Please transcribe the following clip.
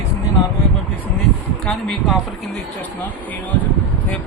తీసింది, 4 రూపాయలు తీసింది. కానీ మీకు ఆఫర్ కింద ఇచ్చేస్తున్నాం ఈరోజు. రేపు.